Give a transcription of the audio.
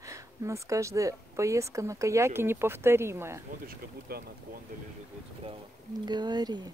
У нас каждая поездка на каяке неповторимая. Смотришь, как будто анаконда лежит вот справа. Говори.